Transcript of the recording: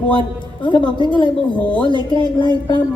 วนกระหม่อมฉันก็เลยโมโหเลยแกล้งไล่ปล้ำ